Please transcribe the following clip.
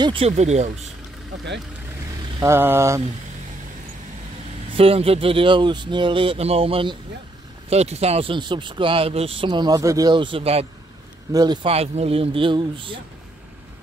YouTube videos. Okay. 300 videos nearly at the moment. Yeah. 30,000 subscribers. Some of my videos have had nearly 5 million views. Yeah.